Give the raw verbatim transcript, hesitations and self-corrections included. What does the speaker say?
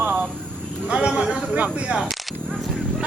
Alamak, masuk keripik ah.